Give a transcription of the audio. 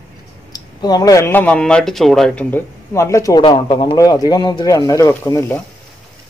അപ്പോൾ നമ്മൾ എണ്ണ നന്നായിട്ട് ചൂടായിട്ടുണ്ട്. നല്ല ചൂടാണ് കേട്ടോ. നമ്മൾ അധികം ഒന്നും ഇതിൽ എണ്ണയിൽ വെക്കുന്നില്ല.